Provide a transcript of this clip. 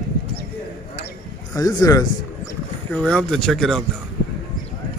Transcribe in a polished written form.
Are you serious? Okay, we have to check it out now.